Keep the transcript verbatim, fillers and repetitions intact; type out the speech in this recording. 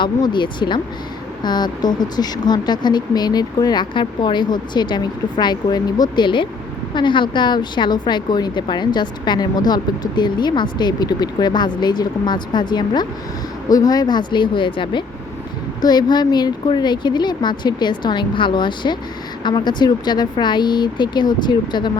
লবণও দিয়েছিলাম। তো হচ্ছে ঘন্টাখানিক ম্যারিনেট করে রাখার পরে হচ্ছে এটা আমি একটু ফ্রাই করে নিব তেলে, মানে হালকা শ্যালো ফ্রাই করে নিতে পারেন। জাস্ট প্যানের মধ্যে অল্প একটু তেল দিয়ে মাছটা এপিট ওপিট করে ভাজলেই, যেরকম মাছ ভাজি আমরা ওইভাবে ভাজলেই হয়ে যাবে। তো এভাবে ম্যারিনেট করে রেখে দিলে মাছের টেস্ট অনেক ভালো আসে। আমার কাছে রূপচাঁদা ফ্রাই থেকে হচ্ছে রূপচাঁদা।